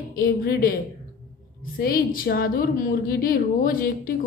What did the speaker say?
every day. সেই জাদুর মুরগিটি রোজ একটি।